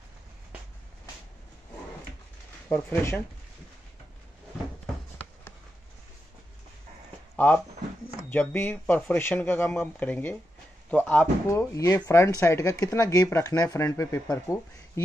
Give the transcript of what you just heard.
Perforation. आप जब भी परफोरेशन का काम आप करेंगे तो आपको ये फ्रंट साइड का कितना गैप रखना है फ्रंट पे पेपर को।